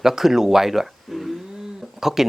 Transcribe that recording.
แล้วขึ้นรูไว้ด้วย เขากิน